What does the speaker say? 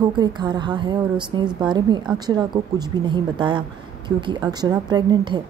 ठोकरें खा रहा है और उसने इस बारे में अक्षरा को कुछ भी नहीं बताया क्योंकि अक्षरा प्रेग्नेंट है।